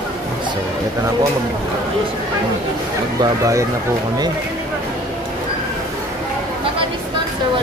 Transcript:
So, eto na po, magbabayad na po kami. Papa-discount, sir.